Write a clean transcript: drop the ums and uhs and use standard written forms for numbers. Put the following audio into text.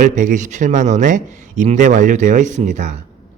127만원에 임대 완료되어 있습니다.